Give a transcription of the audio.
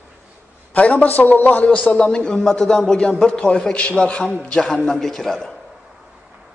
Payg'ambar sollallohu alayhi vasallamning ummatidan bo'lgan bir toifa kishilar ham jahannamga kiradi.